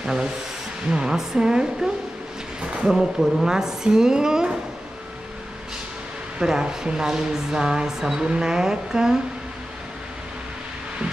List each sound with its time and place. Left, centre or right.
0.0 s speech: centre
6.4 s speech: centre